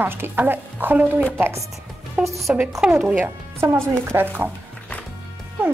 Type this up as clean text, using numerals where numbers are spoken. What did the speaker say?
Książki, ale koloruję tekst. Po prostu sobie koloruję, zamazuję kredką.